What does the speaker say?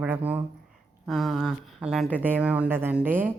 అలాంటిది ఏమీ ఉండదండి.